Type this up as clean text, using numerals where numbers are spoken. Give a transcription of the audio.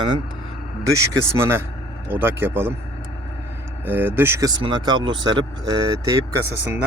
Dış kısmına odak yapalım. Dış kısmına kablo sarıp teyip kasasından.